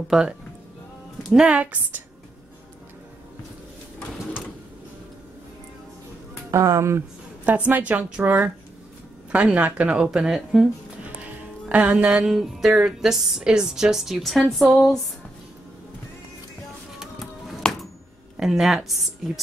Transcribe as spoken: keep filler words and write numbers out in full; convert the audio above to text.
But next, um, that's my junk drawer. I'm not gonna open it. And then there, this is just utensils, and that's utensils.